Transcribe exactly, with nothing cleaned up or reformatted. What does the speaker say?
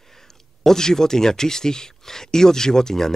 Od životinja čistih i od životinja.